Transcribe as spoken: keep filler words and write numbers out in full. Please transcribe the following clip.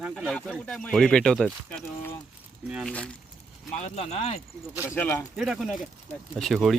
होळी पेटवतात. तुम्ही आणला. मागतला नाही. कशाला? अशी होळी.